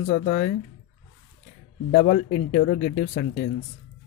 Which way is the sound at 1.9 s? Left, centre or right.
Centre.